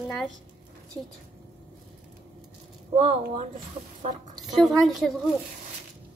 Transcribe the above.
نعرف نسيت. واو، عنده فرق. شوف عندك صغير.